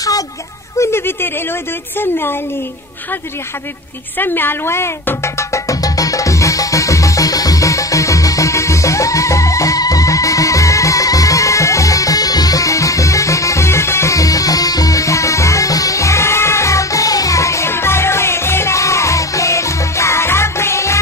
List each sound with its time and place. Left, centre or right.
0.7 s speech: left
4.2 s music: left